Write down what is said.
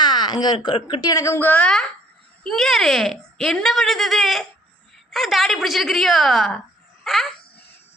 இங்கே ஒரு குட்டி வணக்கம்ங்கோ. இங்கே யாரு என்ன பண்ணுது இது? தாடி பிடிச்சிருக்கிறியோ? ஆ?